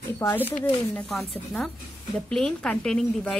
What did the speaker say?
இப்போ அடுத்தது என்ன கான்செப்ட்னா, the plane containing the.